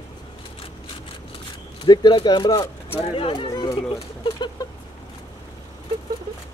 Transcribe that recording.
देख तेरा कैमरा। अरे लो लो लो लो, अच्छा।